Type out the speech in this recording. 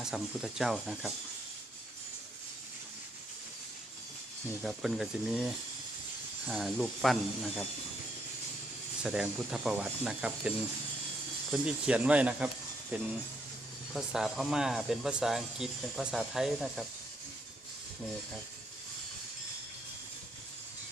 สัมพุทธเจ้านะครับ นี่ครับเพิ่นก็จะมี รูปปั้นนะครับ แสดงพุทธประวัตินะครับ เป็น เพิ่นที่เขียนไว้นะครับ เป็น ภาษาพม่า เป็นภาษาอังกฤษ เป็นภาษาไทยนะครับ นี่ครับ